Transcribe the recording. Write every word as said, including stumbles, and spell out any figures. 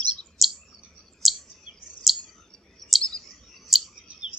(no speech)